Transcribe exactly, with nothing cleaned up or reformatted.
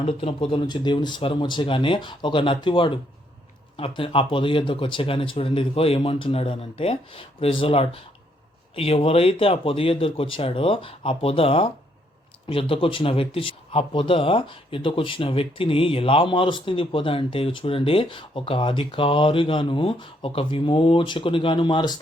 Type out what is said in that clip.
మండుతున్న పొద నుంచి దేవుని స్వరం వచ్చేగానే ఒక నత్తివాడు అతని ఆ పొద యొద్దకు వచ్చేగానే చూడండి, ఇదిగో ఏమంటున్నాడు అని అంటే, praise the lord. ఎవరైతే ఆ పొద యొద్దకు వచ్చాడో ఆ పొద యుద్ధకు వచ్చిన వ్యక్తి, ఆ పొద యుద్ధకు వచ్చిన వ్యక్తిని ఎలా మారుస్తుంది పొద అంటే చూడండి, ఒక అధికారిగాను ఒక విమోచకునిగాను మారుస్తుంది.